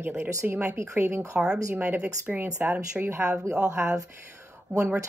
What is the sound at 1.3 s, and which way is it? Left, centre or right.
Speech, centre.